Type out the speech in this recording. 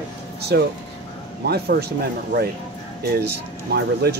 So my First Amendment right is my religious.